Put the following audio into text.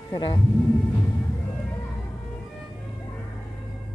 그래.